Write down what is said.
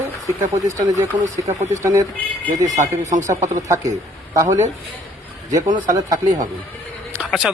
শিক্ষা প্রতিষ্ঠানে, যে কোনো শিক্ষা প্রতিষ্ঠানের যদি সার্টিফিকেট শংসাপত্র থাকে, তাহলে যে কোনো সালে থাকলেই হবে। আচ্ছা।